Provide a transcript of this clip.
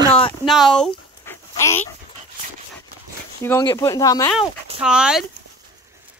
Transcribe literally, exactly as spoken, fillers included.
Not, no. Ain't. You're gonna get put in time out, Todd.